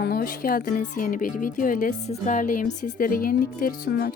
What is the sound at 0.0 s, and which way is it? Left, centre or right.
Speech, left.